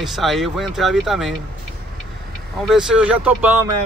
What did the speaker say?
Sair, eu vou entrar ali também. Vamos ver se eu já tô bom mesmo.